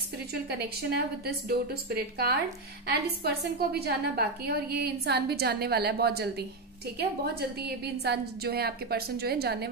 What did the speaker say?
Spiritual connection है with this door to spirit card, and इस person को भी जानना बाकी है और ये इंसान भी जानने वाला है बहुत जल्दी, ठीक है। बहुत जल्दी ये भी इंसान जो है, आपके पर्सन जो है, जानने।